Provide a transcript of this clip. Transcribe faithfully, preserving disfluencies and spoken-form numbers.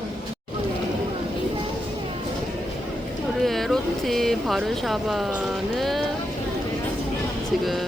우리 엘오티 바르샤바는 지금.